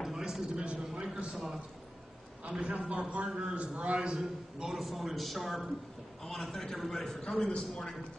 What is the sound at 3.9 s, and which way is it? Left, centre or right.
Speech, centre.